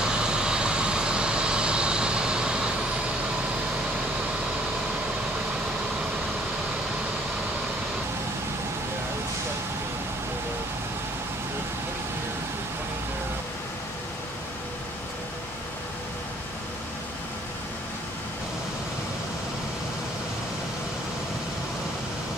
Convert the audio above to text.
Yeah, it's like, you know, there's money here, there's money there.